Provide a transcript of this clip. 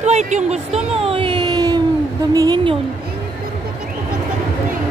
White yung gusto mo, eh, dumihin yun. Eh, pero bakit ito pantalon ko eh?